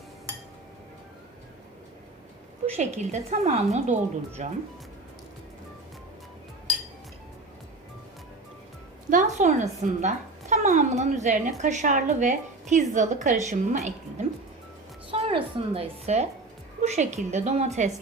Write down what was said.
Bu şekilde tamamını dolduracağım. Daha sonrasında tamamının üzerine kaşarlı ve pizzalı karışımımı ekledim. Sonrasında ise bu şekilde domates.